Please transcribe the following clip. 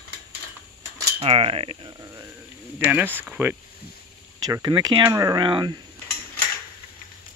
All right, Dennis, quit jerking the camera around.